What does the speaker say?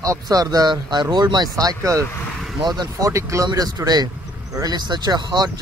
Ups are there. I rolled my cycle more than 40 kilometers today. Really such a hard